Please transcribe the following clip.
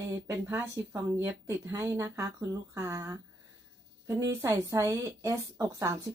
เป็นผ้าชีฟองเย็บติดให้นะคะ คุณลูกค้า เพนนีใส่ไซส์ S อก